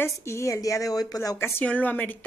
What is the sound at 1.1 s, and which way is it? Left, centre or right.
Speech, left.